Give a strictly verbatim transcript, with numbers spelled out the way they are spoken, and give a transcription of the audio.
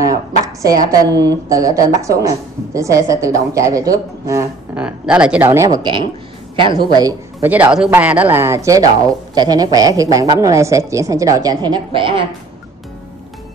Bắt xe ở trên, từ ở trên bắt xuống nè, thì xe sẽ tự động chạy về trước. À, à, đó là chế độ né vật cản, khá là thú vị. Và chế độ thứ ba đó là chế độ chạy theo nét vẽ. Khi các bạn bấm vào đây sẽ chuyển sang chế độ chạy theo nét vẽ ha.